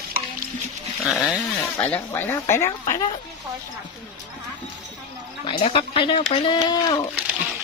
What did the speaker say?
ไปแล้วไปแล้วไปแล้วไปแล้ว ที่คอยสนับสนุนนะคะให้น้อง ไปแล้วครับไปแล้วไปแล้ว